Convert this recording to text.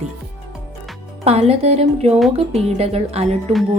പലതരം രോഗപീഡകൾ അലട്ടുമ്പോൾ.